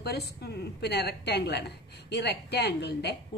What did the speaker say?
ഒരു പിന്നെ റെക്റ്റാങ്കിളാണ്. ഈ റെക്റ്റാങ്കിളിന്റെ